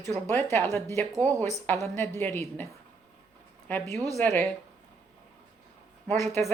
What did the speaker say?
Робити, але для когось, але не для рідних. Аб'юзери. Можете.